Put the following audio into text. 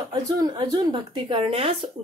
अजून अजून भक्ती करण्यास.